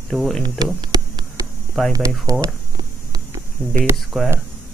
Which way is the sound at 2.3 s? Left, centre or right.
Right.